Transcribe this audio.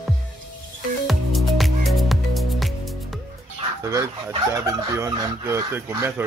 सगळे आज च्या बीन पिवन आमकां थंय कोंब्या.